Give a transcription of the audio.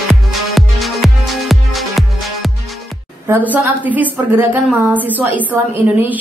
Ratusan aktivis Pergerakan Mahasiswa Islam Indonesia.